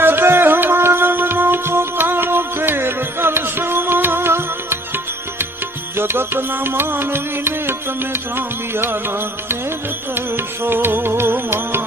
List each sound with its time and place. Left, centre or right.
0.0 s music: right
6.0 s music: right